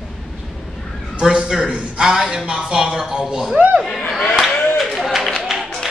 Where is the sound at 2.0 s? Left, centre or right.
Centre.